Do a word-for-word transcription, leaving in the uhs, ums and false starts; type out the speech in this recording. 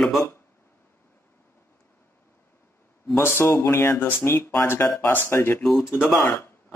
લગભગ બસો ગુણ્યા દસ ની પાંચ ઘાત પાસ્કલ જેટલું ઊંચું દબાણ.